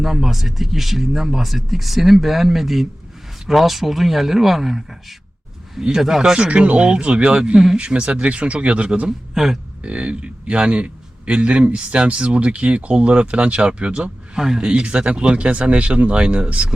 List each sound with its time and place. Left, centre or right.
0.0 s speech: centre
6.4 s a man's voice: right
9.3 s a sound: centre
9.8 s a man's voice: right
14.7 s a man's voice: right